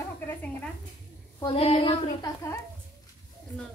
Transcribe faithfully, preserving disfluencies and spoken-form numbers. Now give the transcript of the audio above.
Crecen grandes. Ponerle otro. Acá. No.